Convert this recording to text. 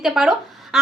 পারো।